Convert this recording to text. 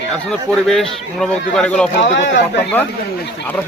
এত সুন্দর পরিবেশ, মনোমুগ্ধকর, এগুলো উপলব্ধি করতে পারতাম না আমরা।